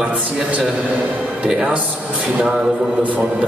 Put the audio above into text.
Platzierte der ersten Finalrunde von.